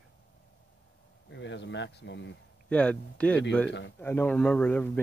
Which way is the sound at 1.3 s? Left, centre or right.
Left.